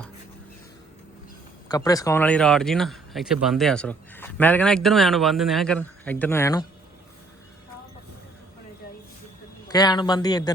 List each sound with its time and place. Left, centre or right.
1.6 s speech: centre
9.7 s speech: centre